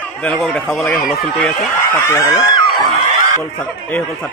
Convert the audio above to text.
তেওঁলোকক দেখাব লাগে, হুলস্থুল কৰি আছে ছাত্ৰীসকলে। এইসকল।